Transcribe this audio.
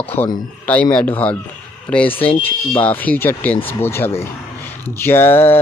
কখন, time adverb, present বা future tense বোঝাবে।